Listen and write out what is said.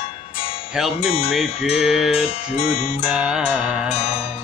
Help me make it through the night.